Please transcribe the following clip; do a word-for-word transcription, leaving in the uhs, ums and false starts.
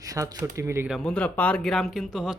সাতষট্টি মিলিগ্রাম। বন্ধুরা, পার গ্রাম কিন্তু।